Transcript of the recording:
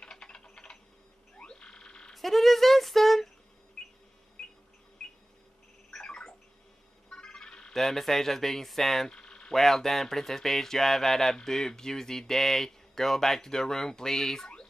Said it is instant. The message has been sent. Well then, Princess Peach, you have had a busy day. Go back to the room, please.